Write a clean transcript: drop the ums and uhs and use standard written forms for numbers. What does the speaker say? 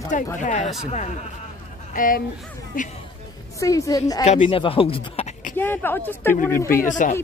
Don't care. It's rank. Susan. Gabby never holds back. Yeah, but I just don't want to People are going to beat us up.